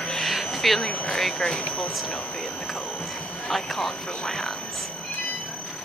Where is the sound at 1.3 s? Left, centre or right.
Left.